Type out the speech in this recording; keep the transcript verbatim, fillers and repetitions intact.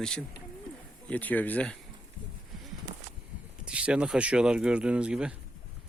İçin yetiyor bize. Dişlerini kaşıyorlar gördüğünüz gibi.